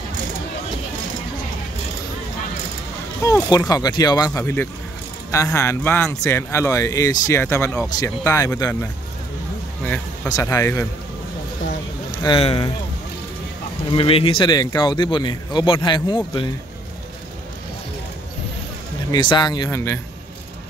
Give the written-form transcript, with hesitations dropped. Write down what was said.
ໂອ້ ຄົນເຂົາກໍທ່ຽວບ້ານເຂົາພິລຶກ. อาหารว่างแสนอร่อย เอเชียตะวันออกเฉียงใต้ ເພິ່ນຕົວນັ້ນນະ ນີ້ພາສາໄທເພິ່ນ. ມີເວທີສະແດງເກົ່າຕິບໍ່ນີ້? ໂອ້ ບ່ອນຖ່າຍຮູບຕົວນີ້ ມີຊ້າງຢູ່ຫັ້ນເດ້.